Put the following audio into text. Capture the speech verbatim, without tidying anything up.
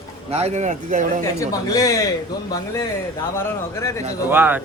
नाही देणार तिचा एवढा. त्याचे बंगले, दोन बंगले, दहा बारा नोकर आहे त्याच्या. वा.